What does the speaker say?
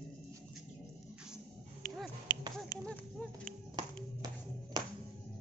Come on, come on, come on, come on.